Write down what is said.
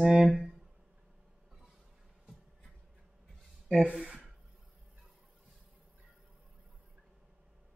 Same. F.